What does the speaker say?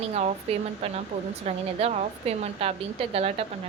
நீங்கள் of payment பண்ணால் போதும்னு சொல்கிறாங்க. என்னது ஆஃப் பேமெண்ட்டா அப்படின்ட்டு கலாட்டா பண்ணுறாங்க.